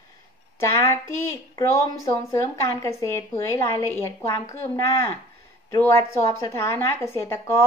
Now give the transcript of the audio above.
จากที่กรมส่งเสริมการเกษตรเผยรายละเอียดความคืบหน้า ตรวจสอบสถานะเกษตรก